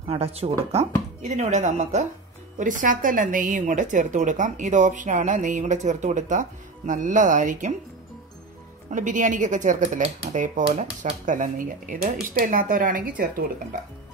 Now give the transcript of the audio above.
അടച്ചു കൊടുക്കാം. ഇതിനൂടെ നമുക്ക് ഒരു ശകല നെയ്യും കൂടെ ചേർത്ത് കൊടുക്കാം. ഇത് ഓപ്ഷനാണ്, നെയ്യും കൂടെ ചേർത്ത് കൊടുത്താൽ നല്ലതായിരിക്കും. നമ്മൾ ബിരിയാണിക്കൊക്കെ ചേർക്കത്തില്ലേ, അതേപോലെ ശകല നെയ്യ്. ഇത് ഇഷ്ടമില്ലാത്തവരാണെങ്കിൽ ചേർത്ത് കൊടുക്കണ്ട.